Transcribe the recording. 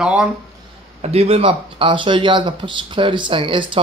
On. I do believe I'll show you guys my picture clarity saying S.